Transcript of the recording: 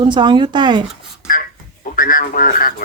02 อยู่ใต้ ผมไปนั่งเบอร์ครับ